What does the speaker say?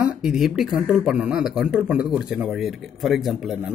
இது எப்படி கண்ட்ரோல் பண்ணணும்னா, அந்த கண்ட்ரோல் பண்ணுறதுக்கு ஒரு சின்ன வழி இருக்குது. ஃபார் எக்ஸாம்பிள் என்னன்னா,